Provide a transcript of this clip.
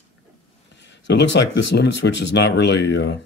So it looks like this limit switch is not really